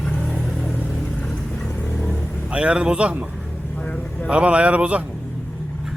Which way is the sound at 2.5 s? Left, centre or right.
Right.